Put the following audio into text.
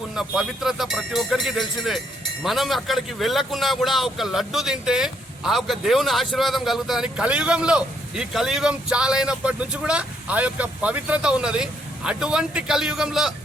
ఉన్న పవిత్రత ప్రతి ఒక్కరికి తెలిసిందే. మనం అక్కడికి వెళ్ళకున్నా కూడా ఒక లడ్డు తింటే ఆ యొక్క దేవుని ఆశీర్వాదం కలుగుతుందని కలియుగంలో, ఈ కలియుగం చాలైనప్పటి నుంచి కూడా ఆ యొక్క పవిత్రత ఉన్నది. అటువంటి కలియుగంలో.